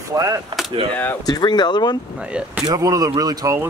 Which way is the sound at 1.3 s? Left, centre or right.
Left.